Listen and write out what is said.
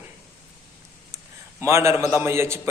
माँ नर्मदा मैयाची.